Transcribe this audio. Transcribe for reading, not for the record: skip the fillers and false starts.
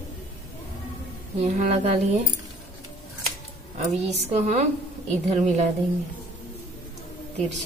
यहाँ लगा लिए। अब इसको हम इधर मिला देंगे तिरछा।